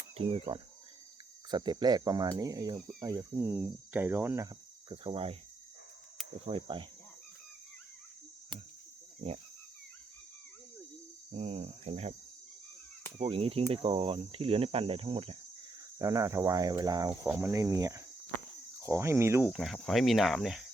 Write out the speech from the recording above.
ทิ้งไว้ก่อน step แรกประมาณนี้อย่าเพิ่งใจร้อนนะครับกระทวาย ค่อยๆไป เนี่ย เห็นไหมครับ พวกอย่างนี้ทิ้งไปก่อนที่เหลือในปั้นได้ทั้งหมดแหละ แล้วหน้าทวายเวลาของมันไม่มี ขอให้มีลูกนะครับ ขอให้มีหนามเนี่ย